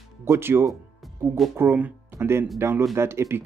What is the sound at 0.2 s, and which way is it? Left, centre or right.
Speech, right.